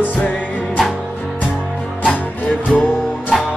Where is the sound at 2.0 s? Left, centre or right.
Left.